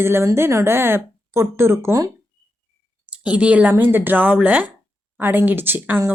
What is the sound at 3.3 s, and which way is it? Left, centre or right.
Speech, centre.